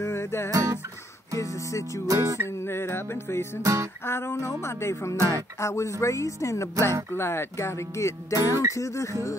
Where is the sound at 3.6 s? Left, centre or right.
Right.